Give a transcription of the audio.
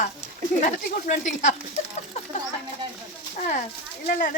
மிரட்டி கூட்டு வந்துட்டீங்களா? இல்லை இல்லை.